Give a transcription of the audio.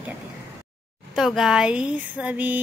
तो गाइस अभी।